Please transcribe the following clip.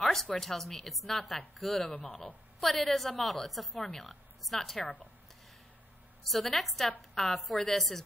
R-squared tells me it's not that good of a model, but it is a model. It's a formula. It's not terrible. So the next step for this is